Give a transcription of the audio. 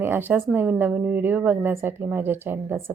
आणि अशाच नवीन नवीन व्हिडिओ बघण्यासाठी माझ्या चॅनलला.